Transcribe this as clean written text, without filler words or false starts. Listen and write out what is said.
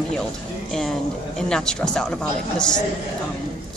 Healed and not stress out about it, because.